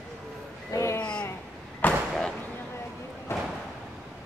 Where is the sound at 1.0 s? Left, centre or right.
Centre.